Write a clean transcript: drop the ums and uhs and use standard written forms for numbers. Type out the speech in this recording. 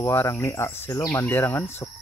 Uarangni a·selo manderangan.